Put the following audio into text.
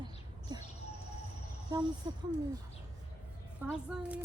Gel. Yalnız yapamıyorum. Bazıları.